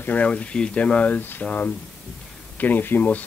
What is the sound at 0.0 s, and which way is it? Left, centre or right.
Speech, left.